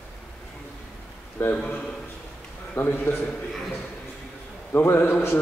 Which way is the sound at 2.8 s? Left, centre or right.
Left.